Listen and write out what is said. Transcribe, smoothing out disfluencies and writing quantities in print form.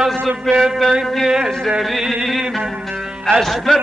Bêdengê zerîn eşber.